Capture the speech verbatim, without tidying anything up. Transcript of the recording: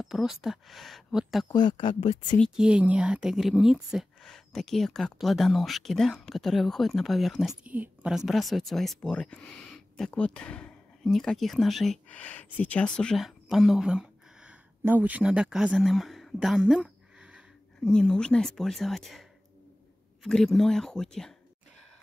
Просто вот такое как бы цветение этой грибницы, такие как плодоножки, да, которые выходят на поверхность и разбрасывают свои споры. Так вот, никаких ножей сейчас уже по новым научно доказанным данным не нужно использовать в грибной охоте.